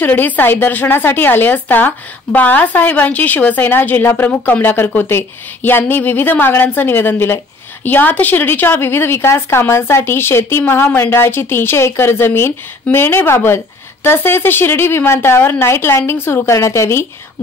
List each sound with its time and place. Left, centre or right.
0.0 s a woman's voice: left